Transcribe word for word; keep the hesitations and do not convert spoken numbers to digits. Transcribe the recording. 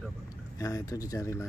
Ya, itu dicari lagi.